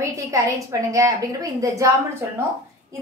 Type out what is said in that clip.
மீட்டிங்க்கு அரேஞ்ச் பண்ணுங்க அப்படிங்கிறப்ப இந்த ஜாம்னு சொல்லணும்.